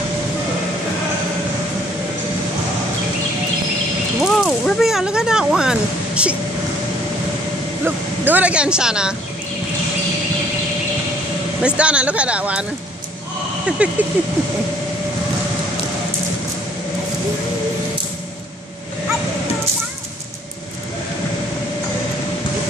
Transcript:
Whoa, Rabia, look at that one. She look, do it again, Shana. Miss Donna, look at that one.